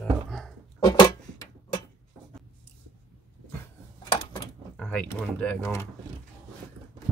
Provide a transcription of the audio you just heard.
I hate when daggone.